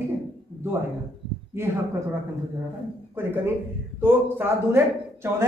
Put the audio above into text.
ठीक है, 2 आएगा। ये आपका थोड़ा कंफ्यूजन था, कोई दिक्कत नहीं। तो 7 दूने 14।